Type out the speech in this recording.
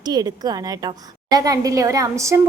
എടുക്കുകയാണ് കേട്ടോ. കണ്ടില്ലേ, ഒരംശം.